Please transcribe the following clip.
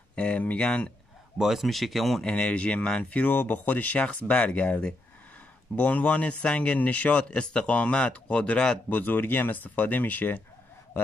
می‌گن باعث می‌شه که اون انرژی منفی رو به خود شخص برگرده. به عنوان سنگ نشاط، استقامت، قدرت، بزرگی هم استفاده می‌شه.